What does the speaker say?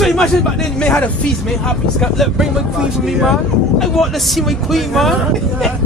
So imagine back then, you may had a feast, may happy. Look, bring my queen for me, man. I want to see my queen, man.